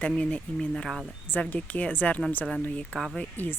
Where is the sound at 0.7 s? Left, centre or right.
Centre.